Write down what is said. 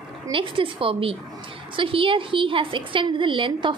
Next is for B. So here he has extended the length of